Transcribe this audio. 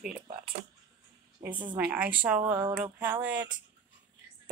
But this is my eyeshadow palette.